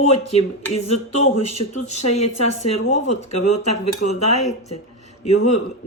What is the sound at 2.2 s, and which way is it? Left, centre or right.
Speech, left.